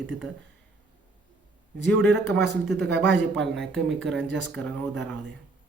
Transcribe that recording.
तिथं जेवढी रक्कम असेल तिथं काय भाजीपाला नाही, कमी करा जास्त करा, उधार राहू दे.